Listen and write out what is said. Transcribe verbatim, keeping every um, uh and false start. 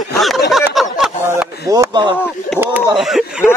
Bohut bala, bohut bala.